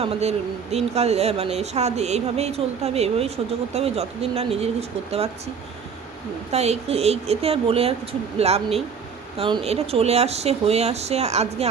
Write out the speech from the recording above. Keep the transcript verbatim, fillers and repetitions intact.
আমাদের দিনকাল মানে সারাদিন এইভাবেই চলতে হবে, এইভাবেই সহ্য করতে হবে যতদিন না নিজের কিছু করতে পারছি। তাই এই এই এতে আর বলে আর কিছু লাভ নেই, কারণ এটা চলে আসছে, হয়ে আসছে। আজকে।